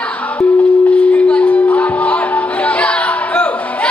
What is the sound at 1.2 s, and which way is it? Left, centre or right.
Music, left.